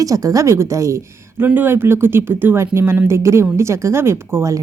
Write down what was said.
చక్కగా వేగుతాయి. రెండు వైపులకు తిప్పుతూ వాటిని మనం దగ్గరే ఉండి చక్కగా వేపుకోవాలి.